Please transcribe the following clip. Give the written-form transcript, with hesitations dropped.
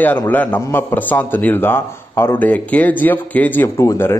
யாரும் இல்லை, நம்ம பிரசாந்த் நீல் தான். அவருடைய KGF, KGF 2 இந்த